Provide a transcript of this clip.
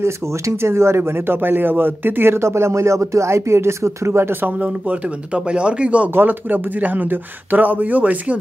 यसको hosting change गरेँ भने तपाईँले अब त्यतिखेर तपाईँलाई मैले अब त्यो आइपी एड्रेसको थ्रुबाट सम्झाउनु पर्थ्यो भने त तपाईँले अर्कै गलत कुरा बुझिराख्नुहुन्थ्यो। तर अब यो भएपछि के हुन्छ?